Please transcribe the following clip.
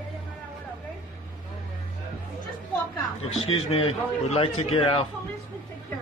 Just walk out. Excuse me, would like to get out. Police will take care.